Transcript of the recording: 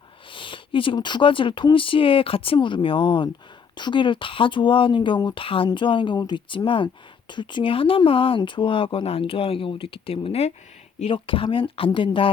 이 지금 두 가지를 동시에 같이 물으면 두 개를 다 좋아하는 경우, 다 안 좋아하는 경우도 있지만 둘 중에 하나만 좋아하거나 안 좋아하는 경우도 있기 때문에 이렇게 하면 안 된다.